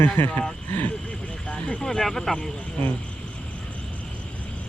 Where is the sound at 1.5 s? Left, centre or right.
Left.